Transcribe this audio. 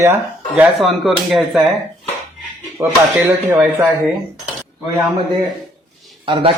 Gas on करून घ्यायचा आहे व पातेलं ठेवायचं आहे व यामध्ये अर्धा.